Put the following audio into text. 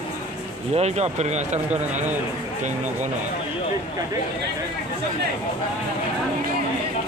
Iya, iki kabar ngacar kono anu sing nang kono.